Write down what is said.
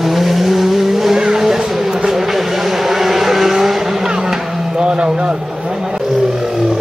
Adesso ne passa una gialla. No, no, un'altra.